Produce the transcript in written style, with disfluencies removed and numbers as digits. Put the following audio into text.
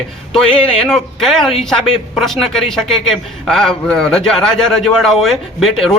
તો એનો કયા હિસાબે પ્રશ્ન કરી શકે કે આ રાજા રજવાડાઓએ બે.